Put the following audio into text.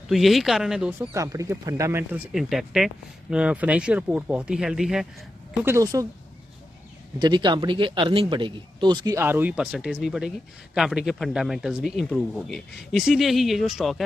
तो यही कारण है दोस्तों कंपनी के फंडामेंटल्स इंटैक्ट है, फाइनेंशियल रिपोर्ट बहुत ही हेल्दी है, क्योंकि दोस्तों यदि कंपनी के अर्निंग बढ़ेगी तो उसकी ROE percentage भी बढ़ेगी, कंपनी के फंडामेंटल्स भी इंप्रूव होंगे। इसीलिए ही ये जो स्टॉक है।